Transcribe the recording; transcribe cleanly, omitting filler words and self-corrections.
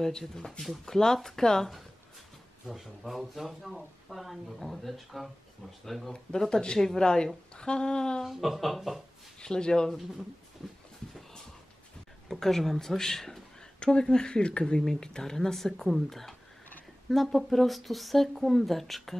Będzie do klatka. Proszę bardzo. No, panie. Dokładeczka, smacznego. Dorota dzisiaj w raju. Ha. Śledziowym. Pokażę wam coś. Człowiek na chwilkę wyjmie gitarę, na sekundę. Na po prostu sekundeczkę.